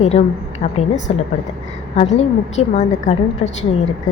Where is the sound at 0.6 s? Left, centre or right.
Left.